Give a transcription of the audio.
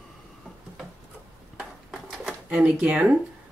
And again,